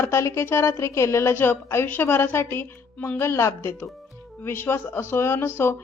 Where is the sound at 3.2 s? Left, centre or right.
Left.